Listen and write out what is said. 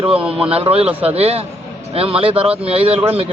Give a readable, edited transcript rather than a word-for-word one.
3 నెల రోజులు వస్తుంది. మేము మళ్ళీ తర్వాత మీ 5,000 కూడా మీకు.